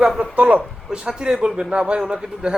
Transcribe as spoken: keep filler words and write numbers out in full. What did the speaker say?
আপনার তলব, ওই সাথীরাই বলবেন না ভাই ওনাকে একটু দেখা।